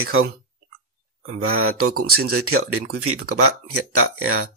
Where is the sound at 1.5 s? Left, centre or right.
Right.